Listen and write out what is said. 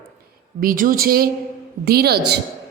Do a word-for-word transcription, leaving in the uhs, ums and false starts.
બીજું છે ધીરજ.